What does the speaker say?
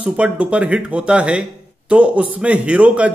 Super duper hit होता है तो उसमें हीरो का।